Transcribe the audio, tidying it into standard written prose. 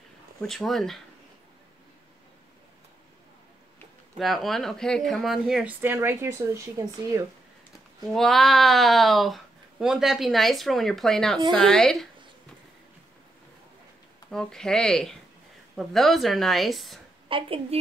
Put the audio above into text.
Which one? That one? Okay, yeah. Come on here. Stand right here so that she can see you. Wow. Won't that be nice for when you're playing outside? Yeah. Okay. Well, those are nice. I could do.